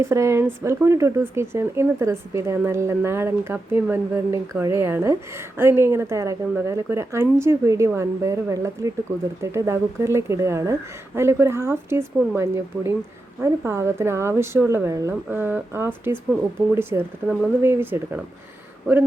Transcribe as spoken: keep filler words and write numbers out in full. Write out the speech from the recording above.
Friends, welcome to Tutu's Kitchen. ഇന്നത്തെ recipe നല്ല നാടൻ കപ്പയും വൻപയറിന്റെയും കുഴയാണ്. അതിനെ എങ്ങനെ തയ്യാറാക്കുന്നത് നോക്കാം. അതിലേക്ക് ഒരു അഞ്ച് പിടി വൻപയർ വെള്ളത്തിലിട്ട് കുതിർത്തിട്ട് ഇതാ കുക്കറിലേക്ക് ഇടുകയാണ്. അതിലേക്ക് ഒരു ഹാഫ് ടീസ്പൂൺ മഞ്ഞൾപ്പൊടിയും അതിന് പാകത്തിന് ആവശ്യമുള്ള വെള്ളം, ഹാഫ് ടീസ്പൂൺ ഉപ്പും കൂടി ചേർത്തിട്ട് നമ്മളൊന്ന് വേവിച്ചെടുക്കണം. ഒരു